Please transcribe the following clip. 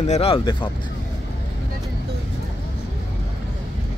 General, de fapt.